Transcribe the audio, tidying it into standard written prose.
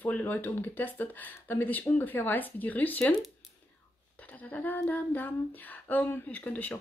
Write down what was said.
Volle Leute und getestet, damit ich ungefähr weiß, wie die riechen. Ich könnte euch auch